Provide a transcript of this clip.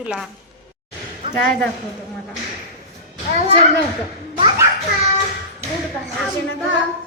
तुला काय दाखवतो मला? चल लवकर. बूट घालायचे ना तुला.